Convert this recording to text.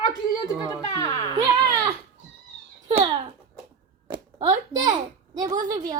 아, 기훈이한테 뺏겼다. 야! 어때? 내 모습이.